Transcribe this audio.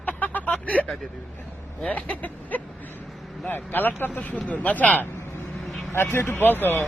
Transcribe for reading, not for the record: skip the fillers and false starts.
না, কালারটা তো সুন্দর। মাছা, আচ্ছা একটু বলতো।